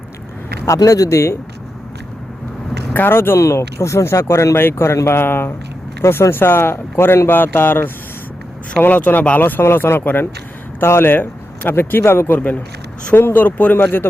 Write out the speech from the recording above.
আপনি যদি কারো জন্য প্রশংসা করেন বা ই করেন বা প্রশংসা করেন বা তার সমালোচনা, ভালো সমালোচনা করেন, তাহলে আপনি কিভাবে করবেন? সুন্দর পরিমার্জিত।